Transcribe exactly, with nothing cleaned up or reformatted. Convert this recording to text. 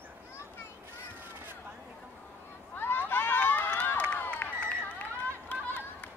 反起今日。